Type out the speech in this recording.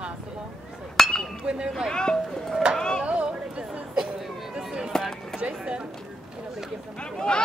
Possible. When they're like, hello, this is Jason, you know, they give them.